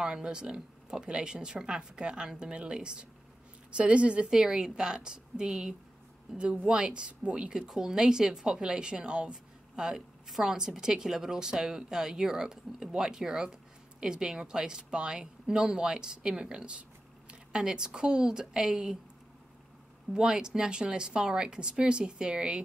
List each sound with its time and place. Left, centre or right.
0.0 s a woman's voice: centre
4.3 s a woman's voice: centre
20.1 s a woman's voice: centre